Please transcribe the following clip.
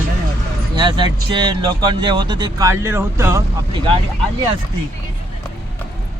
या साईडचे लोखंड जे होतं ते काढलेलं होतं, आपली गाडी आली असती.